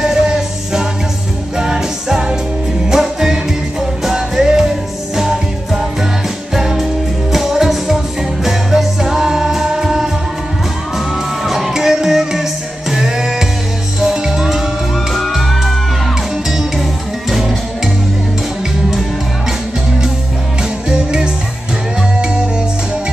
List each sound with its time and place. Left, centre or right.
0.0 s music: centre
11.4 s music: centre
15.1 s music: centre
20.9 s music: centre